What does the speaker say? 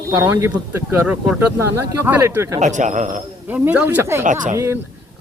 परवानगी फक्त कोर्टात ना आणा किंवा कलेक्टर अच्छा, हां हां. जाऊ शकता. अच्छा. मी.